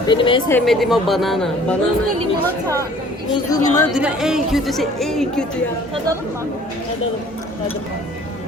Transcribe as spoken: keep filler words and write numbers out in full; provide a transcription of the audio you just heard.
Benim en sevmediğim o banana. Banana. Limonata. Buzlu limonata dünya en kötü şey, en kötü ya. Tadalım mı? Tadalım. Tadalım.